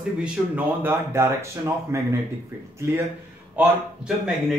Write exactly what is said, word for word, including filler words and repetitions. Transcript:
We should know the direction of magnetic field, clear? और जब magnetic